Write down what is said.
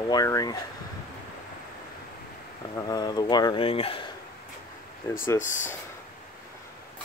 Wiring. The wiring is this.